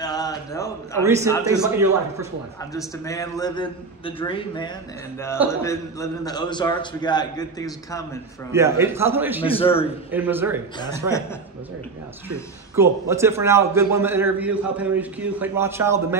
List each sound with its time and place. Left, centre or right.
0.0 s a sound: centre
1.0 s a man's voice: centre
3.1 s a man's voice: centre
8.5 s a man's voice: centre
9.4 s a man's voice: centre
10.1 s a man's voice: centre
12.7 s a man's voice: centre